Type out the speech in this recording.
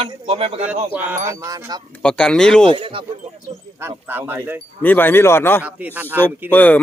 บ่แม่นประกันท้อง ประกันมานครับ ประกันมีลูก ท่านตามใบเลย มีใบมีหลอดเนาะ ครับที่ท่าน ซุปเปอร์